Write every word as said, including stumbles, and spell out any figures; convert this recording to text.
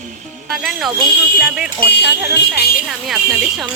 বাগান নবাঙ্কুর ক্লাবের অসাধারণ প্যান্ডেল আমি আপনাদের সামনে।